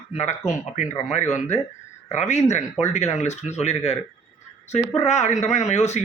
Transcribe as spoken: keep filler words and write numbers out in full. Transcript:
நடக்கும் அப்படின்ற மாதிரி வந்து ரவீந்திரன் பொலிட்டிக்கல் அனலிஸ்ட் வந்து சொல்லியிருக்காரு. ஸோ எப்பட்றா அப்படின்ற மாதிரி நம்ம யோசிக்க.